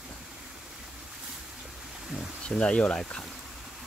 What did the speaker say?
现在又来砍。